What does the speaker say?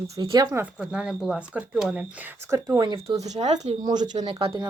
Яка б вона складна не була. Скорпіони. Скорпіонів туз жезлів, можуть виникати на